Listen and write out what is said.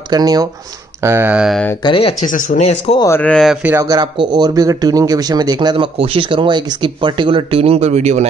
करनी हो करें, अच्छे से सुने इसको। और फिर अगर आपको और भी अगर ट्यूनिंग के विषय में देखना है तो मैं कोशिश करूंगा एक इसकी पर्टिकुलर ट्यूनिंग पर वीडियो बनाए।